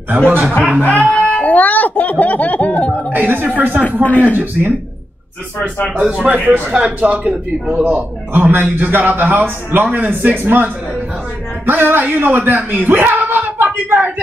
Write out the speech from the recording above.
That wasn't cool, man. Hey, this is your first time performing at Gypsy, ain't it? It's his first time. This is my first time talking to people at all. Oh man, you just got out the house? Longer than 6 months. Not gonna lie, you know what that means. We have a motherfucking virgin!